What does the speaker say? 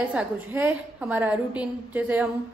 ऐसा कुछ है हमारा रूटीन, जैसे हम।